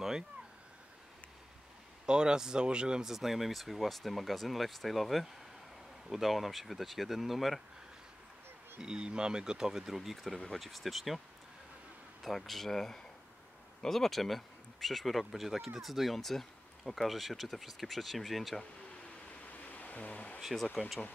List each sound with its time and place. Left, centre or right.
2.0 s speech: centre
8.8 s speech: centre
12.2 s speech: centre
19.4 s a sound: left
20.3 s speech: centre